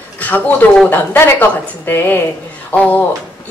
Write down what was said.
각오도 남다를 것 같은데.